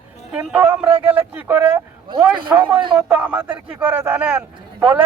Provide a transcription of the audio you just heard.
কিন্তু আমরা গেলে কি করে ওই সময় মতো আমাদের কি করে জানেন, বলে।